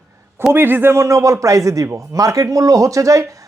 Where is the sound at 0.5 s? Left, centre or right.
Right.